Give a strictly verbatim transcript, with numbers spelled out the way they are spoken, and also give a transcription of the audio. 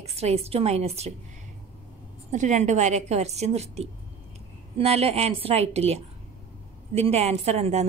X raise to minus three. എന്നിട്ട് രണ്ട് വരയൊക്കെ വരച്ച് നിർത്തി. എന്നാലും ആൻസർ ആയിട്ടില്ല. ഇതിൻ്റെ ആൻസർ എന്താണെന്ന്.